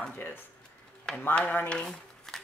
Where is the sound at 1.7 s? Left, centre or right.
Centre.